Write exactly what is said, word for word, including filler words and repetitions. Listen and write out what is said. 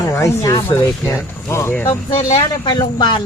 Oh, I see. So they can't get in. ตบเสร็จแล้วได้ไปโรงพยาบาล.